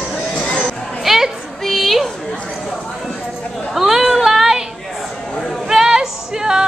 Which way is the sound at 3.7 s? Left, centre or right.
Centre.